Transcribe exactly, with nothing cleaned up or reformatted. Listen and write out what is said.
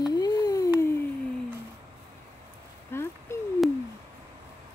Yeah. Puppy.